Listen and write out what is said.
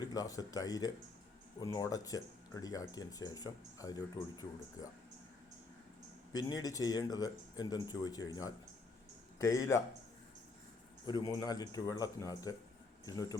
ഒരു ഗ്ലാസ് തൈര് ഒന്ന് ഉടച്ച് റെഡിയാക്കിയതിന് ശേഷം അതിലോട്ട് ഒഴിച്ചു കൊടുക്കുക. പിന്നീട് ചെയ്യേണ്ടത് എന്തെന്ന് ചോദിച്ചു കഴിഞ്ഞാൽ, തേയില ഒരു 3-4 ലിറ്റർ വെള്ളത്തിനകത്ത് 200.